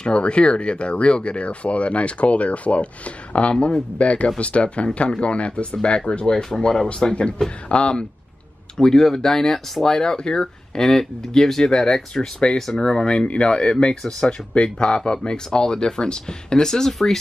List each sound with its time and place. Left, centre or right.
0.0 s speech: left
7.7 s speech: left
8.7 s speech: centre
10.8 s speech: centre
12.1 s speech: left
12.5 s speech: centre
12.8 s speech: left
16.6 s speech: centre